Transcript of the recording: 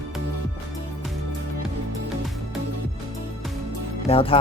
แนวทา